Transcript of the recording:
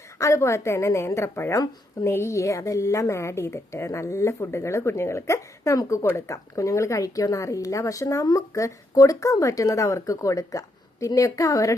അതുപോലെ തന്നെ നേന്ത്രപ്പഴം, നെയ്യ്, അതെല്ലാം ആഡ് ചെയ്തിട്ട് നല്ല ഫുഡുകൾ കുഞ്ഞുങ്ങൾക്ക് നമുക്ക് കൊടുക്കാം. കുഞ്ഞുങ്ങൾ കഴിക്കുമെന്ന് അറിയില്ല, പക്ഷെ നമുക്ക് കൊടുക്കാൻ പറ്റുന്നത് അവർക്ക് കൊടുക്കാം. പിന്നെയൊക്കെ അവരുടെ